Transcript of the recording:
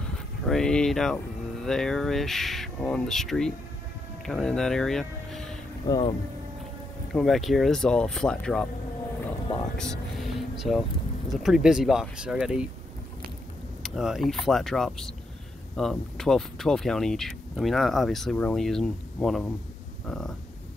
Right out there-ish on the street, kind of in that area. Coming back here, this is all a flat drop box. So it's a pretty busy box. I got eight flat drops, 12 count each. I mean, obviously we're only using one of them.